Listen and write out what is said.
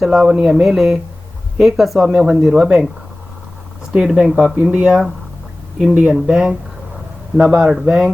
ಚಲಾವಣೆಯ ಮೇಲೆ ಏಕಸ್ವಾಮ್ಯ ಹೊಂದಿರುವ bank? State Bank of India, Indian Bank, NABARD Bank.